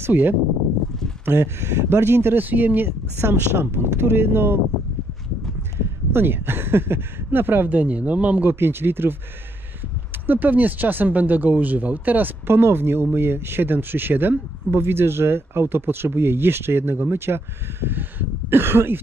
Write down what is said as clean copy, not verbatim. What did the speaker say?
Bardziej interesuje mnie sam szampon, który no nie, naprawdę nie. No mam go 5 litrów. No pewnie z czasem będę go używał. Teraz ponownie umyję 737, bo widzę, że auto potrzebuje jeszcze jednego mycia. I